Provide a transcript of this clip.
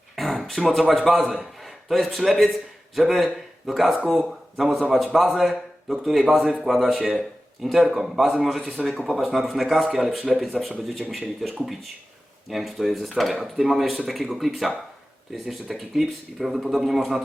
Przymocować bazę. To jest przylepiec, żeby do kasku zamocować bazę, do której bazy wkłada się interkom. Bazy możecie sobie kupować na różne kaski, ale przylepiec zawsze będziecie musieli też kupić. Nie wiem, czy to jest w zestawie. A tutaj mamy jeszcze takiego klipsa. Tu jest jeszcze taki klips i prawdopodobnie można